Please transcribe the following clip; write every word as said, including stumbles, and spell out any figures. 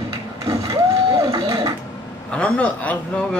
I don't know. I don't know.